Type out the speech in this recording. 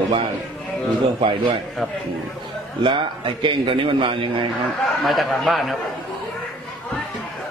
บ้านมีเครื่องไฟด้วย ครับ และไอ้เก้งตัวนี้มันมายังไงครับ มาจากหลังบ้านครับ